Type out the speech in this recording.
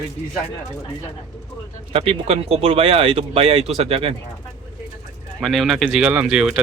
Design lah, tengok design lah. Tapi bukan kubur baya, itu baya itu saja kan? মানে ওনাকে জিগালাম যে ওইটা।